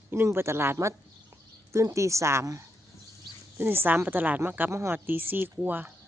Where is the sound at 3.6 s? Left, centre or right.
Right.